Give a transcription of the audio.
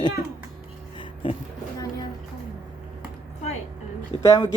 ค่อย พี่แป้งเมื่อกี้